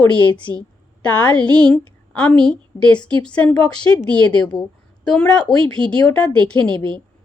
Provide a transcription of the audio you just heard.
করিয়েছি, তার লিঙ্ক আমি ডেসক্রিপশান বক্সে দিয়ে দেব, তোমরা ওই ভিডিওটা দেখে নেবে।